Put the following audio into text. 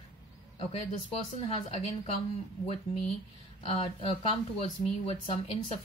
Okay, this person has again come with me, come towards me with some insufficient.